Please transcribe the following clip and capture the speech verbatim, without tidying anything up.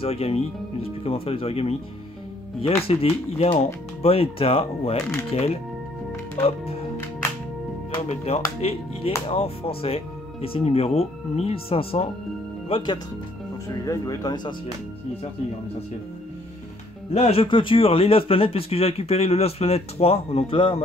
Origamis. Il nous explique comment faire des origamis. Il y a le C D, il est en bon état. Ouais, nickel. Hop. Je le remets dedans. Et il est en français. Et c'est numéro mille cinq cent vingt-quatre. Donc celui-là, il doit être en essentiel. S'il est sorti, il est en essentiel. Là, je clôture les Lost Planet puisque j'ai récupéré le Lost Planet trois. Donc là,